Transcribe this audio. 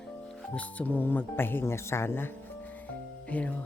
Gusto mong magpahinga sana. Pero